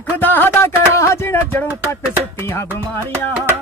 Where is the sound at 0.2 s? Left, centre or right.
Left.